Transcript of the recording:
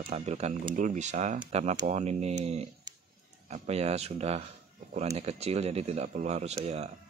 Tampilkan gundul bisa, karena pohon ini apa ya, sudah ukurannya kecil, jadi tidak perlu harus saya